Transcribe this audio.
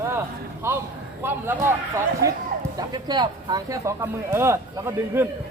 คว่ำคว่ำแล้วก็ศอกชิดจับแคบๆห่างแค่สองกำมือแล้วก็ดึงขึ้น